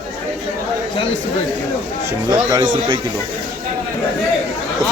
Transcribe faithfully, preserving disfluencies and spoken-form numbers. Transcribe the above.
चाळीस रुपये. शिमला चाळीस रुपये किलो.